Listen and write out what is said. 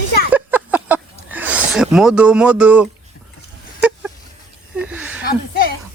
মধু মধু।